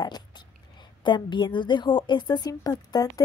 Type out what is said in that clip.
También nos dejó estas impactantes.